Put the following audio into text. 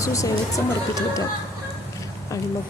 सुसेवेत समर्पित होत्या. आणि मग.